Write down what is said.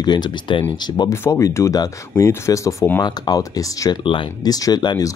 Going to be 10 inches. But before we do that, we need to first of all mark out a straight line. This straight line is